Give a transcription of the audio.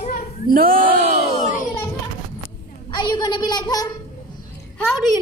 No. Are you gonna be like her? Are you gonna be like her? How do you